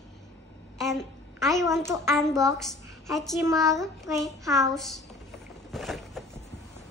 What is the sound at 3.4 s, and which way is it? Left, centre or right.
Speech, centre.